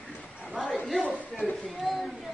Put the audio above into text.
Ара иҟоу.